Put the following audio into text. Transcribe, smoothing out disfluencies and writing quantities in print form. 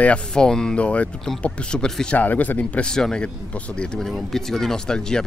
A fondo, è tutto un po' più superficiale, questa è l'impressione che posso dirti, quindi un pizzico di nostalgia.